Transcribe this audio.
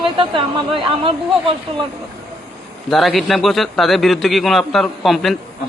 হইতাছে, আমার বহু কষ্ট লাগছে। যারা কিডন্যাপ করেছে তাদের বিরুদ্ধে কি কোনো আপনার কমপ্লেন?